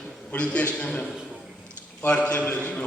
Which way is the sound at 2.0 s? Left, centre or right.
Left.